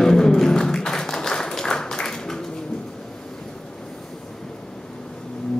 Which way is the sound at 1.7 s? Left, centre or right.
Centre.